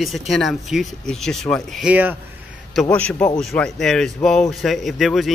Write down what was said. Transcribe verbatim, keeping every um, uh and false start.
It's a ten amp fuse, it's just right here. The washer bottle's right there as well. So if there was